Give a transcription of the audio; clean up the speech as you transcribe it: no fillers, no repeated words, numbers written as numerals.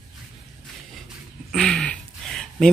May